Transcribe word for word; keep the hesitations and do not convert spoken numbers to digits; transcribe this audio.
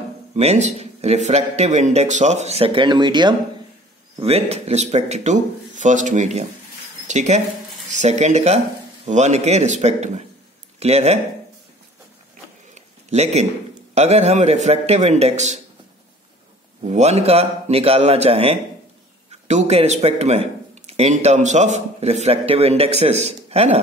means refractive index of second medium with respect to first medium, ठीक है, second का one के respect में। क्लियर है? लेकिन अगर हम refractive index one का निकालना चाहें टू के रिस्पेक्ट में in terms of refractive indexes, है ना।